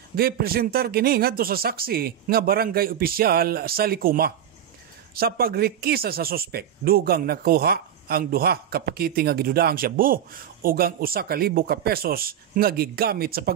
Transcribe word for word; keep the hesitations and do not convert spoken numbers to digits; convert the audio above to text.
Gipresentar kini ngadto sa saksi nga barangay opisyal sa Likuma. Sa pagrikisa sa suspek, dugang nakuha ang duha ka pakete nga gidudaang shabu ug ang usa ka libo ka pesos nga gigamit sa pag